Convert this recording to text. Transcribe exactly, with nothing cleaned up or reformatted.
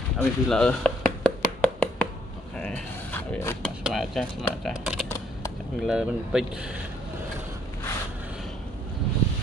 ឲ្យពីលើ OK វាស្មើចាស់ស្មើចាស់ពីលើនឹងបន្តិច។